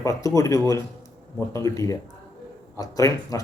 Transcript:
10 കോടി രൂപ പോലും മൊത്തം കിട്ടിയില്ല. അത്രയും.